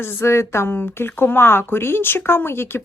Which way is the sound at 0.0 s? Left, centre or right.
Left.